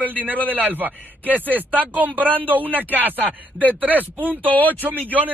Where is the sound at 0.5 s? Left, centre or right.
Right.